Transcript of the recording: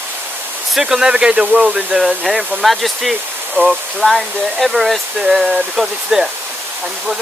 Circumnavigate the world in the name for majesty, or climb the Everest because it's there. And it was